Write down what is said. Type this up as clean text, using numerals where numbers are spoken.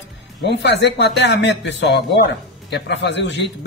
Vamos fazer com aterramento, pessoal, agora, que é para fazer o jeito.